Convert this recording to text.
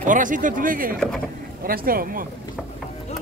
Ora sido duwe iki. Ora sido, mo.